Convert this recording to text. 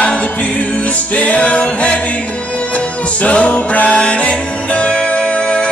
The dew is still heavy, so bright and